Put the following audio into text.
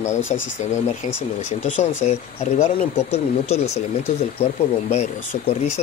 Llamados al sistema de emergencia 911, arribaron en pocos minutos los elementos del cuerpo de bomberos, socorristas.